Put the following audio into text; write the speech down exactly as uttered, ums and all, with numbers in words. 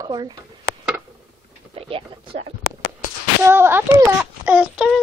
Corn. But yeah, that's that. So after that, after.